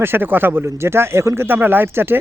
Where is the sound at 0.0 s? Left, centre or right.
Right.